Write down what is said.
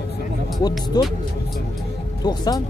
34 90.